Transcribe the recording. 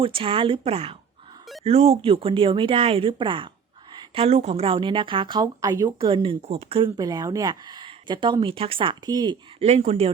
ดช้าหรือเปล่า ลูกอยู่คนเดียวไม่ได้หรือเปล่า ถ้าลูกของเราเนี่ยนะคะเขาอายุเกิน1 ขวบครึ่งไปแล้วเนี่ย จะต้องมีทักษะที่เล่นคนเดียว